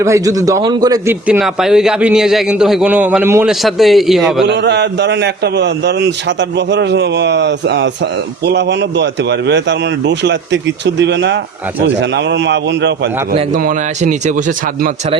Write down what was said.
ভাই যদি দহন করে তৃপ্তি না পায় ওই গাভী নিয়ে যায় কিন্তু ভাই কোনো মানে মনের সাথে ই হবে না। এগুলোর ধরেন একটা ধরেন 7-8 বছরের পোলাপানও দোয়াতে পারবে, তার মানে ডোস লাগতে কিচ্ছু দিবে না, বুঝছেন? আমার মা বোনরাও পালতে পারবে। আপনি একদম অনায়াসে নিচে বসে ছাদ মাছ ছাড়াই।